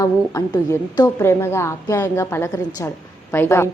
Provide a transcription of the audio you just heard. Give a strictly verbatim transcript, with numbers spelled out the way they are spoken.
అంటూ ఎంతో ప్రేమగా ఆప్యాయంగా పలకరించాడు. పైగా.